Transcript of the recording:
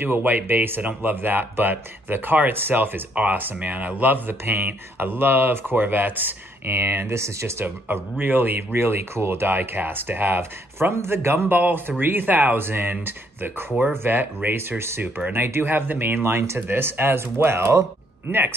Do a white base. I don't love that, but the car itself is awesome, man. I love the paint. I love Corvettes, and this is just a really, really cool die cast to have from the Gumball 3000, the Corvette Racer Super. And I do have the main line to this as well. Next.